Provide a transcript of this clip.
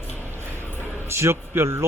지역별로.